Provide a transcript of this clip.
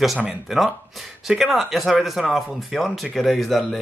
Silenciosamente, ¿no? Así que nada, ya sabéis de esta nueva función, si queréis darle